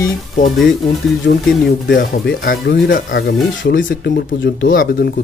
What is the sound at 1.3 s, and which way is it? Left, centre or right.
Speech, left.